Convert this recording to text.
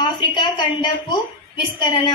Africa ఖండపు విస్తరణ.